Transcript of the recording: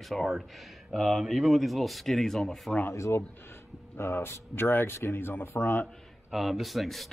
Hard. Even with these little skinnies on the front, these little drag skinnies on the front, this thing